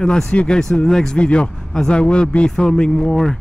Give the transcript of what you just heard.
And I'll see you guys in the next video, as I will be filming more.